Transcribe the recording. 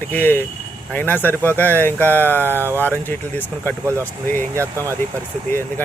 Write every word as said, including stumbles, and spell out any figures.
అయినా సరిపోక ఇంకా వారం చీట్లు తీసుకుని కట్టుకోవాల్సి వస్తుంది. ఏం చేస్తాం, అది పరిస్థితి. ఎందుకంటే.